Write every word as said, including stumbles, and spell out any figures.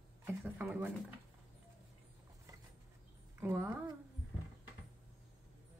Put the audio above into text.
Esta está muy bonita. Wow.